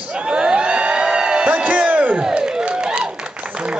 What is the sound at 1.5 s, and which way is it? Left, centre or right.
Speech, right.